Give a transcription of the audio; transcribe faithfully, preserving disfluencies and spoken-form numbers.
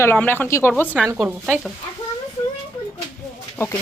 চলো আমরা এখন কি করব? স্নান করব, তাই তো? এখন আমরা সুইমিং পুল করব। ওকে।